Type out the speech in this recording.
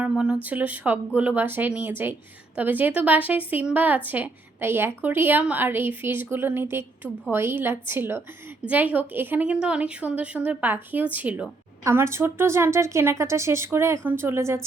মনে হচ্ছিল সবগুলো বাসায় নিয়ে যাই। তবে যেহেতু বাসায় সিম্বা আছে, তাই অ্যাকোয়ারিয়াম আর এই ফিশগুলো নিতে একটু ভয়ই লাগছিল। যাই হোক, এখানে কিন্তু অনেক সুন্দর সুন্দর পাখিও ছিল। আমার ছোট্ট জানটার কেনাকাটা শেষ করে এখন চলে যাচ্ছি।